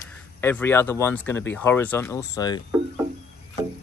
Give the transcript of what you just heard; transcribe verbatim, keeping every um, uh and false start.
Every other one's gonna be horizontal, so.